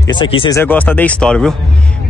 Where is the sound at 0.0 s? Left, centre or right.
Centre.